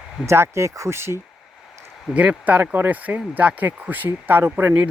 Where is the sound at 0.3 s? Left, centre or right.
Right.